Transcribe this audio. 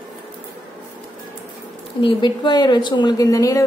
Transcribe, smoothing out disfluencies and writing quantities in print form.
நீங்கள் bit wire வச்சு உங்களுக்கு இந்த நீளம்.